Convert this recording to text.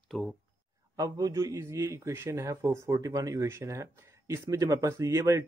तो अब जो ये इक्वेशन है 41 इक्वेशन है, इसमें जब हमारे पास ये वाली।